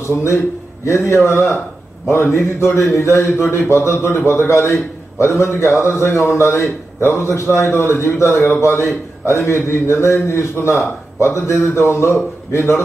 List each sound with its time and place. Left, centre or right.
0.0 s a man's voice: left